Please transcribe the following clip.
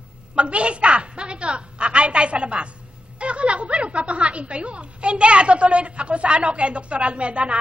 Magbihis ka! Bakit to? Kakain tayo sa labas. Ay, akala ko ba nagpapahain kayo? Hindi, tutuloy ako sa ano kay Dr. Almeda na.